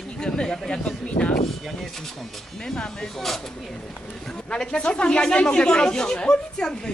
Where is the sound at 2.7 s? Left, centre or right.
Centre.